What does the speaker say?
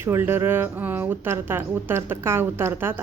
Shoulder उतारता का उतारतात?